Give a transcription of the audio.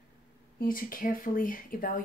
You need to carefully evaluate.